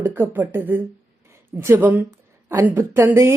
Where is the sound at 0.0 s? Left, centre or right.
Right.